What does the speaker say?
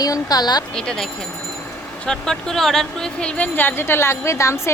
Colour, এটা দেখেন, ছটপট করে অর্ডার করে ফেলবেন যার যেটা লাগবে। দাম।